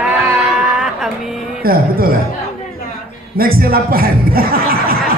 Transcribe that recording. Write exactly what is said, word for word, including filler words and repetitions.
Amin. Ya, betul lah. Next year lapan.